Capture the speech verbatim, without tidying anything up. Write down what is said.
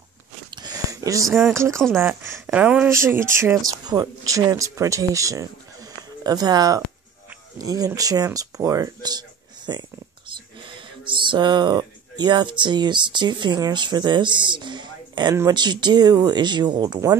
You're just gonna click on that, and I wanna show you transport transportation of how you can transport things. So you have to use two fingers for this, and what you do is you hold one.